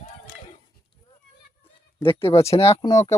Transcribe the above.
দেখতে পাচ্ছেন এখনও।